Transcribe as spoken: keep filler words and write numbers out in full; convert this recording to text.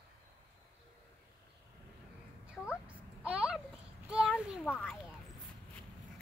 Tulips and dandelions.